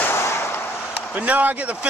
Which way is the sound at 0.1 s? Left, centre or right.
Left.